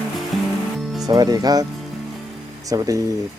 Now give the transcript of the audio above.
สวัสดีครับ สวัสดี